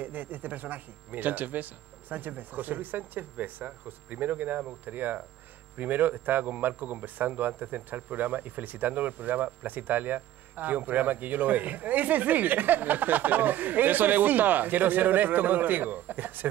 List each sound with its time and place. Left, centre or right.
0.0 s a man's voice: right